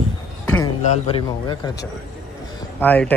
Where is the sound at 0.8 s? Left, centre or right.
Centre.